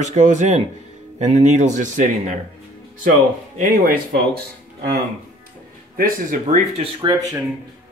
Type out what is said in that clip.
Goes in, and the needle's just sitting there. So anyways, folks, this is a brief description.